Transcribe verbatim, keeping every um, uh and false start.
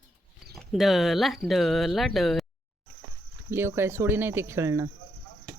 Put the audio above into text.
डला डला ड. लेव काय सोडी नाही ते खेळणं.